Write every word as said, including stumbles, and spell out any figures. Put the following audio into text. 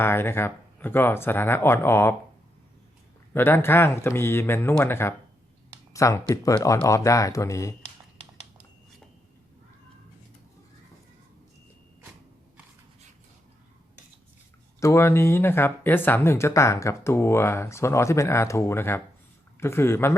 นะครับ แล้วก็สถานะ on off แล้วด้านข้างจะมีmanual นะครับ สั่งปิดเปิด on off ได้ตัวนี้ ตัวนี้นะครับ เอส สามสิบเอ็ด จะต่างกับตัว Sonoff ที่เป็น อาร์ ทู นะครับ ก็คือมัน